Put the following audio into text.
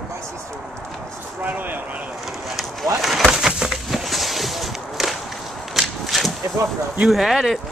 My sister. Right away, right away. What? It's left, right. You had it.